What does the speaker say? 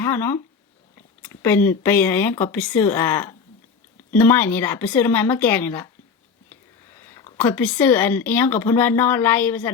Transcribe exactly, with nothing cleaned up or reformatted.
เฮาเนาะ เป็นไปอิหยังก็ไปซื้ออ่า หน่อไม้นี่ล่ะไปซื้อหน่อไม้มาแกงนี่ล่ะ ข่อยไปซื้ออันอิหยังก็เพิ่นว่าหน่อไร่ว่าซั่น.